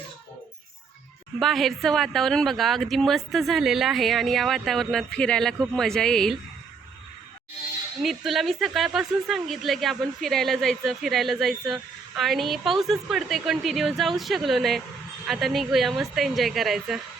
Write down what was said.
बाहेरचं वातावरण बघा, अगदी मस्त झालेलं आहे आणि या वातावरणात फिरायला खूप मजा येईल. तुला मी सकाळपासून सांगितलं की आपण फिरायला जायचं, फिरायला जायचं आणि पाऊसच पडतोय कंटिन्यू, जाऊच शकलो नाही. आता निघूया, मस्त एन्जॉय करायचं.